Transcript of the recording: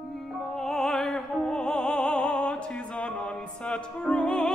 My heart is an unset rose.